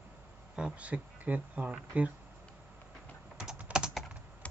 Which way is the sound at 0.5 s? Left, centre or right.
Centre.